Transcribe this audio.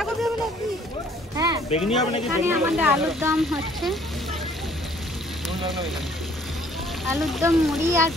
হ্যাঁ, এখানে আমাদের আলুর দম হচ্ছে, আলুর দম, মুড়ি আর।